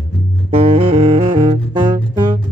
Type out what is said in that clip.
(no speech)